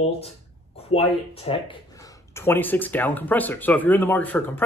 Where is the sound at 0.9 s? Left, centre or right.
Centre.